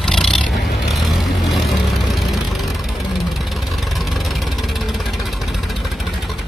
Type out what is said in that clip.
(no speech)